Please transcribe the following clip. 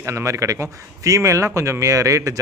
அந்த மாதிரி கிடைக்கும். ஃபீமேல்னால் கொஞ்சம் ரேட்டு.